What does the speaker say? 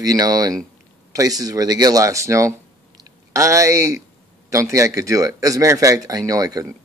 You know, in places where they get a lot of snow, I don't think I could do it. As a matter of fact, I know I couldn't.